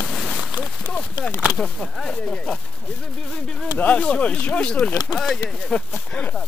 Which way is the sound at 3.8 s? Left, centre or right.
Centre.